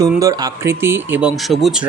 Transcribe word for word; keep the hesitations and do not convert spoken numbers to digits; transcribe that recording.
সুন্দর আকৃতি এবং সবুজ।